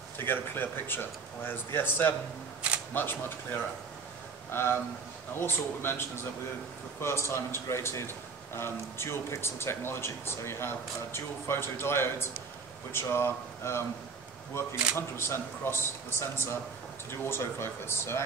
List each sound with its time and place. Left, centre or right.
0.2 s a man's voice: left